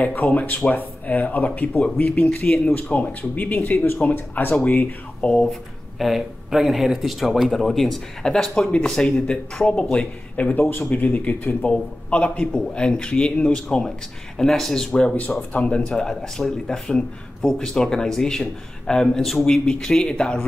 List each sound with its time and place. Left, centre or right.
0.0 s speech: left
5.2 s speech: centre
5.5 s speech: centre; by 10.5 s left
10.5 s speech: left
10.9 s speech: left; by 15.1 s centre
15.5 s speech: left
15.9 s speech: centre
19.4 s speech: centre